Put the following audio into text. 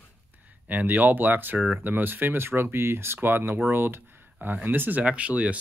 And the All Blacks are the most famous rugby squad in the world. And this is actually a